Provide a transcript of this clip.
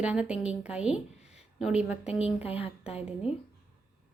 ತೆಂಗಿನಕಾಯಿ ನೋಡಿ, ಇವಾಗ ತೆಂಗಿನಕಾಯಿ ಹಾಕ್ತಾಯಿದ್ದೀನಿ.